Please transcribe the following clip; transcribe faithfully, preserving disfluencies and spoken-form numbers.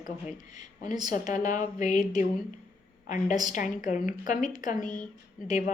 होईल. म्हणून स्वतःला वेळ देऊन, अंडरस्टँड करून, कमीत कमी देवा.